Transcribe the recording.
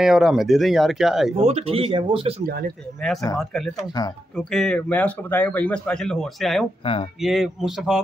और हमें दे दें यार, क्या है? वो तो ठीक है, वो उसको समझा लेते हैं, मैं उससे बात कर लेता हूँ। क्योंकि मैं उसको बताया भाई मैं स्पेशल लाहौर से आया हूँ। ये मुस्तफ़ा।